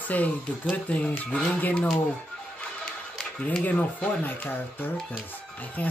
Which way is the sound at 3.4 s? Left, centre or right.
Left.